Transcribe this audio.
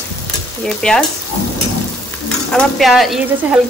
ये प्याज। अब आप प्याज ये जैसे हल्के।